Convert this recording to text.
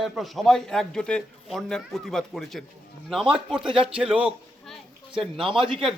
এরপর সবাই একজোটে অন্যায়ের প্রতিবাদ করেছেন। নামাজ পড়তে যাচ্ছে লোক, সে নামাজিকে।